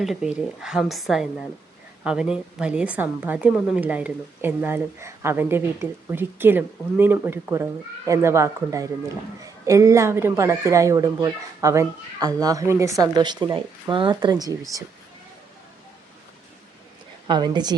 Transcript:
അയാളുടെ പേര് ഹംസ എന്നാണ്. അവന് വലിയ സമ്പാദ്യമൊന്നുമില്ലായിരുന്നു. എന്നാലും അവന്റെ വീട്ടിൽ ഒരിക്കലും ഒന്നിനും ഒരു കുറവ് എന്ന വാക്കുണ്ടായിരുന്നില്ല. എല്ലാവരും പണത്തിനായി ഓടുമ്പോൾ അവൻ അള്ളാഹുവിന്റെ സന്തോഷത്തിനായി മാത്രം ജീവിച്ചു. അവന്റെ.